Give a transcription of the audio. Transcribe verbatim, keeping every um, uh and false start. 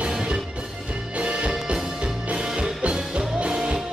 (no speech)